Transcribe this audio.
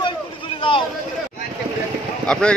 আপনার।